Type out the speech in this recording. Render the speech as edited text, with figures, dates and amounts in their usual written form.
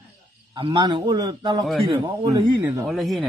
အမါန့ၣ်အိၣ်လၢတၢ်လီၢ်ခံန့ၣ် အိၣ်လၢဟံၣ်န့ၣ်, အိၣ်လၢဟံၣ်န့ၣ်.